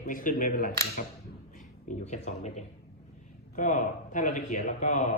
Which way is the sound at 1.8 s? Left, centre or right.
Left.